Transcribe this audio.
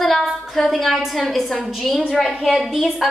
The last clothing item is some jeans right here. These are